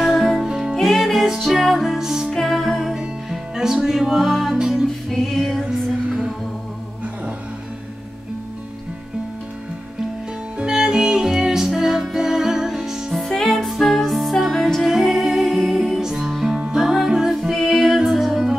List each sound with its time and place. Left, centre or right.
0.1 s music: centre
0.4 s music: centre
0.7 s music: centre
2.3 s music: centre
2.9 s music: centre
4.6 s music: centre
5.1 s music: centre
10.6 s music: centre
13.2 s music: centre
14.9 s music: centre